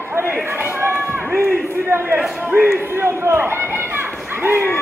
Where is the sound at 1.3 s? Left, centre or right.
Right.